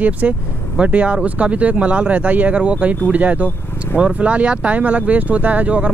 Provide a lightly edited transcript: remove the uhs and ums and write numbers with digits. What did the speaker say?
जेब से, बट यार उसका भी तो एक मलाल रहता ही है अगर वो कहीं टूट जाए तो। और फिलहाल यार टाइम अलग वेस्ट होता है, जो अगर।